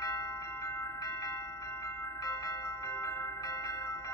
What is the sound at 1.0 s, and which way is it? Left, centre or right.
Music, left.